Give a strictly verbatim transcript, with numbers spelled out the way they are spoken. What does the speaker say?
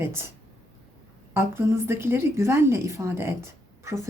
Et. Aklınızdakileri güvenle ifade et.